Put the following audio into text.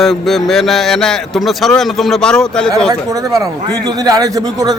এনে এনে তোমরা ছাড়ো, এনে তোমরা বাড়ো, তাহলে তো হচ্ছে। করে পারাবো, তুই দুদিন আড়াইশো করে।